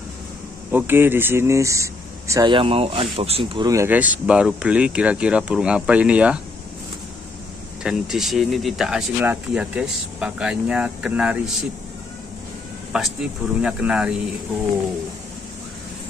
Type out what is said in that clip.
Oke, di sini saya mau unboxing burung ya guys. Baru beli, kira-kira burung apa ini ya. Dan di sini tidak asing lagi ya guys, pakainya kenari seed. Pasti burungnya kenari. Oh.